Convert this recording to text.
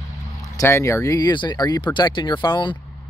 Tanya, are you protecting your phone?